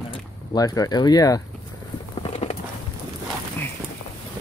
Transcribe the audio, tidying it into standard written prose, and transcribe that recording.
Lifeguard. Oh yeah.